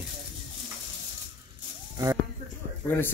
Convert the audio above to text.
All right, we're gonna.